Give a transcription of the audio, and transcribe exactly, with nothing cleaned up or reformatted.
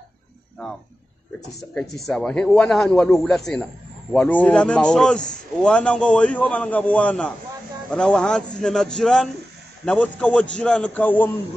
Naam. Kaiti sawa. He, wana hanyu walo hula tena walo C'est la même Maore. Chose, wana ngo waiho mananga wana rawa hansi ne majirani na botika wo jirani ka wo.